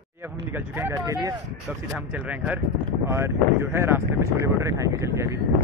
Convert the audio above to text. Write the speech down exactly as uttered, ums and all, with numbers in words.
अब हम निकल चुके हैं घर के लिए, तो अब सीधा हम चल रहे हैं घर, और जो है रास्ते में छोले भटूरे खाएंगे चल के अभी।